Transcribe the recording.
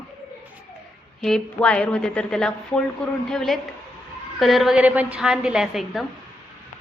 हे वायर होते तर त्याला फोल्ड करून ठेवलेत. कलर वगैरे पण छान दिला असं एकदम.